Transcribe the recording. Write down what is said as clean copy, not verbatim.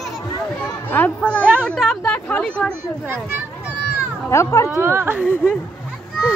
एउटा खाली गर्छु।